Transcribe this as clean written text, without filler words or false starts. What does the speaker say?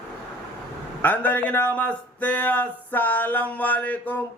అందరికీ నమస్తే, అస్సలం వాలేకుం.